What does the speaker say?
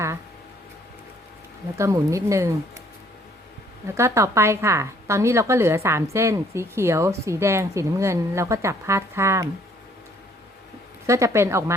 แล้วก็หมุนนิดนึง แล้วก็ต่อไปค่ะ ตอนนี้เราก็เหลือ3เส้น สีเขียว สีแดง สีน้ำเงิน เราก็จับพาดข้าม ก็จะเป็นออกมา